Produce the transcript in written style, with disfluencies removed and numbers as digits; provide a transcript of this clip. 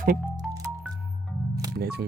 네,